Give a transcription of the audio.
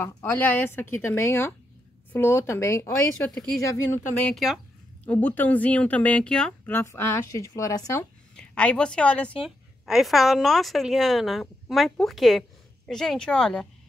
Olha essa aqui também, ó. Flor também. Olha esse outro aqui já vindo também aqui, ó. O botãozinho também aqui, ó. A haste de floração. Aí você olha assim, aí fala, nossa, Eliana, mas por quê? Gente, olha.